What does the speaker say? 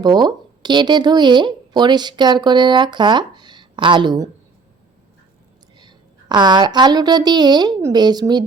কেটে ধুয়ে পরিষ্কার করে রাখা আলু। আর আলুটা দিয়ে বেশ।